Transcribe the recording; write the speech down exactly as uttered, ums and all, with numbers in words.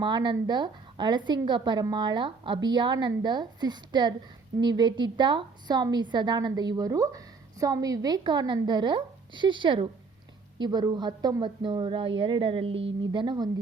Ramananda, ಅಳಸಿಂಗ ಪರಮಾಳ, ಅಭಯಾನಂದ, sister Nivedita, ಸ್ವಾಮಿ ಸದಾನಂದ ಇವರು ಸ್ವಾಮಿ ವಿವೇಕಾನಂದರ ಶಿಷ್ಯರು. ಇವರು ಹತ್ತೊಂಬತ್ತು ನೂರ ಎರಡರಲ್ಲಿ ನಿಧನ ಹೊಂದಿದರು.